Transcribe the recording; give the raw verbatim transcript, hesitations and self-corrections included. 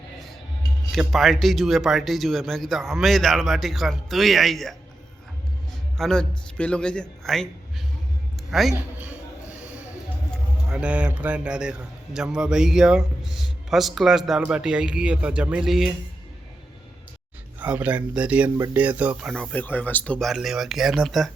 કે પાર્ટી જુએ, પાર્ટી જુએ. મેં કીધું અમે દાળ બાટી ખાન, તુંય આવી જા. આનો પેલું કહે છે આઈ આઈ. અને ફ્રેન્ડ, આ દેખો, જમવા બેસી ગયો. ફર્સ્ટ ક્લાસ દાળ બાટી આવી ગઈ, તો જમી લઈએ. હા ફ્રેન્ડ, દરિયાન બર્થડે હતો, પણ આપણે કોઈ વસ્તુ બહાર લેવા ગયા નહોતા.